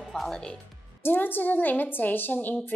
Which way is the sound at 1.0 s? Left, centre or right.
Left.